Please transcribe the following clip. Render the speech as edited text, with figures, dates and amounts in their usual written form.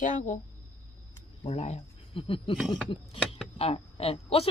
하고 몰라요. 아, 예. 꽃을.